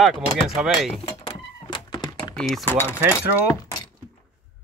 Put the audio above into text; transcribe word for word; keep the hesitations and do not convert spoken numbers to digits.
Como bien sabéis. Y su ancestro.